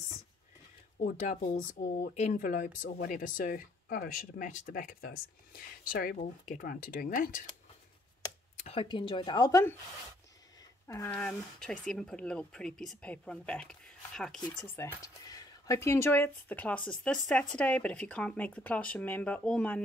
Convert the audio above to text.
Or doubles or envelopes or whatever. So, oh, I should have matched the back of those. Sorry, we'll get round to doing that. I hope you enjoy the album. Tracy even put a little pretty piece of paper on the back. How cute is that? Hope you enjoy it. The class is this Saturday, but if you can't make the class, remember all my